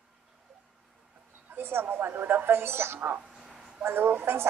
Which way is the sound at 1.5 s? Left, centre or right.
Right.